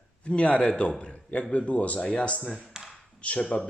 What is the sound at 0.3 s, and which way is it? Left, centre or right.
A man's voice, left.